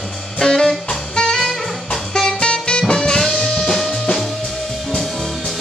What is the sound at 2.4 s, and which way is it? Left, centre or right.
Music, left.